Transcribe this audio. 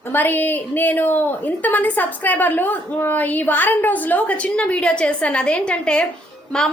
మరి నేను ఇంతమంది సబ్స్క్రైబర్లు ఈ వారం రోజుల్లో ఒక చిన్న వీడియో చేశాను. అదేంటంటే మా